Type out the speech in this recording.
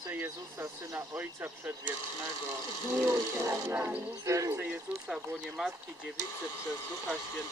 Jezusa, Syna Ojca Przedwiecznego. Zmiłuj się nad nami. Serce Jezusa w łonie Matki Dziewicy przez Ducha Świętego.